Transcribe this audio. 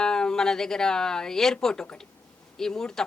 మన దగ్గర ఎయిర్పోర్ట్ ఒకటి, ఈ మూడు.